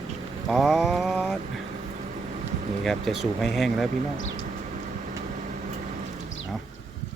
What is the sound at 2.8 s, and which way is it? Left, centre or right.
Speech, centre.